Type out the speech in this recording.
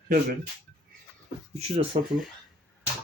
Gel böyle. Üçü de satılık.